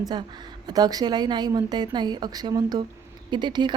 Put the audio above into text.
आता अक्षयलाही नाही म्हणता येत नाही. अक्षय म्हणतो की ते ठीक.